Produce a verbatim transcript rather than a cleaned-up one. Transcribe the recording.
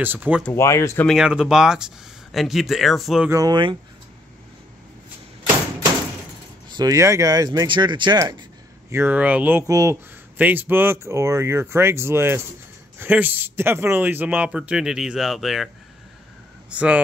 To support the wires coming out of the box and keep the airflow going. So yeah, guys, make sure to check your uh, local Facebook or your Craigslist. There's definitely some opportunities out there. So.